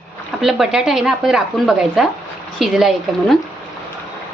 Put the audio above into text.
आपला बटाटा आहे ना, आपण रापून बघायचा शिजला आहे का म्हणून.